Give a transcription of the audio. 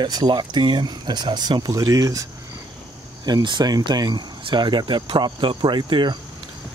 That's locked in. That's how simple it is. And the same thing. So I got that propped up right there.